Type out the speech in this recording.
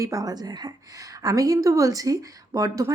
পাওয়া যায়। হ্যাঁ, আমি কিন্তু বলছি বর্ধমান।